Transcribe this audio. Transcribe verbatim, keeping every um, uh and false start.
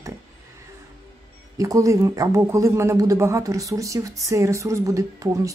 І коли, або коли в мене буде багато ресурсів, цей ресурс буде повністю.